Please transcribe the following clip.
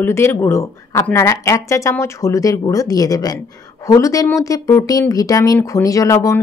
হলুদের গুঁড়ো। আপনারা 1 চা চামচ হলুদের গুঁড়ো দিয়ে দেবেন। হলুদের মধ্যে প্রোটিন, ভিটামিন, খনিজ লবণ,